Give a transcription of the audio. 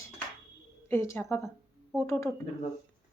এই চা বাবা, ওট ওট ওট।